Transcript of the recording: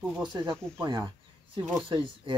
Por vocês acompanhar. Se vocês